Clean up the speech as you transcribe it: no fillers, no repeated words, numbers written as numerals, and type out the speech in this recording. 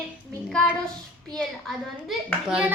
மிக்காடோ ஸ்பியல் அது வந்து. இப்போ.